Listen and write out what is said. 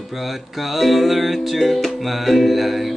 Brought color to my life.